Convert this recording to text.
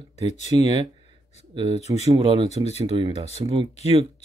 대칭의 중심으로 하는 점대칭 도형입니다. 선분 기역.